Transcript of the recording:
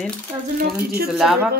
Hier sind diese Lava.